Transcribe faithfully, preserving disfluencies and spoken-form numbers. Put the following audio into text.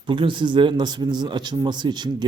Bugün sizlere nasibinizin açılması için